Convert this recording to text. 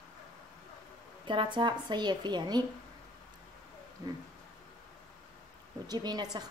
كراتا صيافي يعني، وتجيب لينا.